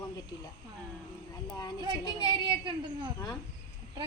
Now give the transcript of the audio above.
പോകാൻ പറ്റില്ല. അല്ല, ആന. ട്രക്കിംഗ് ഏരിയ ഒക്കെ ഉണ്ടെന്ന് പറഞ്ഞു. ആ.